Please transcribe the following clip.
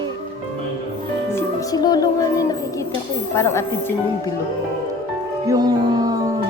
Si Lolo nga na nakikita ko eh. Parang Ate Jen yung bilog. Yung.